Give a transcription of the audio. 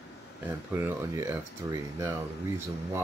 and put it on your F3. Now, the reason why.